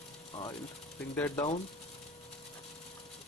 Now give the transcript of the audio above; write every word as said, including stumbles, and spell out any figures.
I'll bring that down.